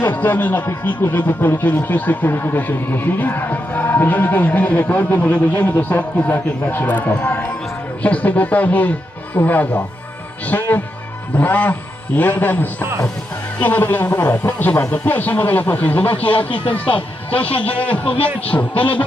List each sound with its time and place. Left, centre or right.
0.0 s speech: left
10.5 s speech: left
11.3 s speech: left
13.6 s speech: left